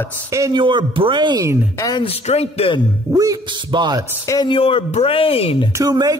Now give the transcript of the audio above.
In your brain and strengthen weak spots in your brain to make